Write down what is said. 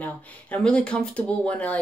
Now. And I'm really comfortable when I